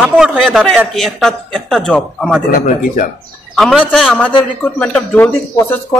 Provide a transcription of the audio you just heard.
Support হয়ে দাঁড়ায় আর কি একটা একটা জব আমাদের। আপনারা কি চান? আমরা চাই আমাদের রিক্রুটমেন্টটা জলদি প্রসেস।